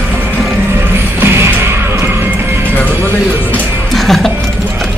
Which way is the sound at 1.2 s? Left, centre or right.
Right.